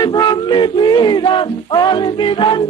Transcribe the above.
Mi vida, olvidando.